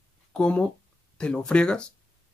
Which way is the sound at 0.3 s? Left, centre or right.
Centre.